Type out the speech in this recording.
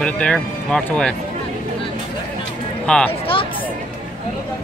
Put it there, walked away. Huh. There's ducks.